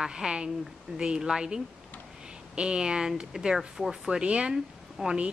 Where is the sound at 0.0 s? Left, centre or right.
Centre.